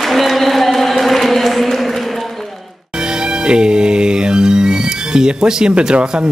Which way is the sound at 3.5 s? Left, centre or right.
Right.